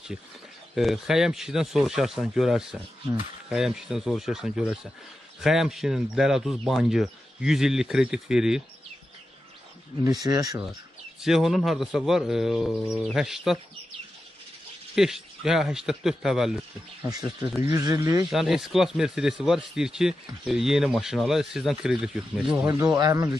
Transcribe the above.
Ki, Xəyyəm kişidən soruşarsan, görərsən. Xəyyəm kişidən soruşarsan, görərsən. Xəyyəm kişinin Dələduz bankı 100 illik kredit verir. Neçə yaşı var? Ceyhunun hardasa var 85 ya 84 təvəllüddür. 84. 100 illik. Yəni S-Class Mercedesi var, istəyir ki, yeni maşın ala, sizdən kredit götürmək istəyir. Yox, indi o əmindir.